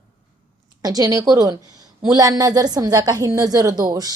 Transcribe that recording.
जेणेकरून मुलांना जर समजा काही नजरदोष.